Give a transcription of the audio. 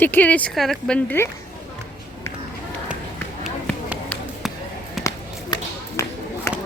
Ticket ಇಸ್ಕರಕ್ಕೆ ಬನ್ರಿ.